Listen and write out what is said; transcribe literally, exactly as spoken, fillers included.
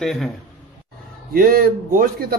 हैं। ये गोश्त की तरह।